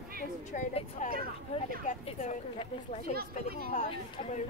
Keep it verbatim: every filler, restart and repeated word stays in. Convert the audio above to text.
There's a train at ten and it gets there at six minutes past and we're.